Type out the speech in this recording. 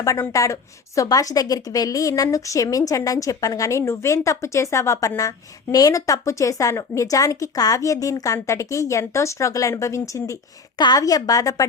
నిలబడుంటాడు. సుభాష్ దగ్గరికి వెళ్ళి నన్ను క్షమించండి అని చెప్పాను. కానీ నువ్వేం తప్పు చేశావా అపర్ణ? నేను తప్పు చేశాను. నిజానికి కావ్య దీనికి అంతటికి ఎంతో స్ట్రగుల్ అనుభవించింది. కావ్య బాధపడి.